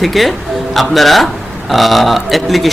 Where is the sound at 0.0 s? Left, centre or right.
Centre.